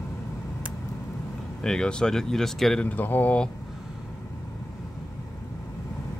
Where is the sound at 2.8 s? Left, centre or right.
Left.